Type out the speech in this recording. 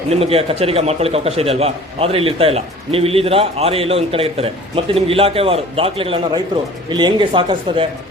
ನಿಮಗೆ ಕಚೇರಿಗೆ ಮಾಡ್ಕೊಳ್ಳಿಕ್ಕೆ ಅವಕಾಶ ಇದೆ ಅಲ್ವಾ? ಆದರೆ ಇಲ್ಲಿ ಇರ್ತಾ ಇಲ್ಲ. ನೀವು ಇಲ್ಲಿದ್ದೀರಾ, ಆರ್ ಎಲ್ಲೋ ಒಂದು ಕಡೆ ಇರ್ತಾರೆ. ಮತ್ತು ನಿಮ್ಗೆ ಇಲಾಖೆವಾರು ದಾಖಲೆಗಳನ್ನು ರೈತರು ಇಲ್ಲಿ ಹೆಂಗೆ ಸಹಕರಿಸ್ತದೆ?